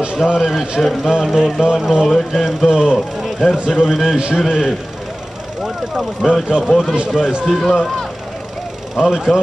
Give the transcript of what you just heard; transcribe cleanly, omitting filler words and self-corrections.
Šljarevićem, Nano, Nano, legendo Hercegovine i šire. Velika podrška je stigla, ali